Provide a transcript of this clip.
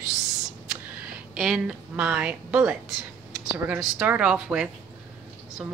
In my bullet. So we're going to start off with some